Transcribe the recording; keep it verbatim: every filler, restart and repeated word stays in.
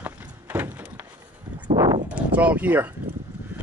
It's all here.